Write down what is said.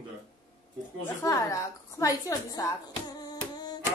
უხმოზე ახლა არა აქვს. ხმა იცი როდის აქვს?